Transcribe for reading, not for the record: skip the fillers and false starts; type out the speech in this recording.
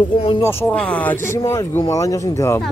Kok mau nyosor aja sih, malah juga malah nyosor.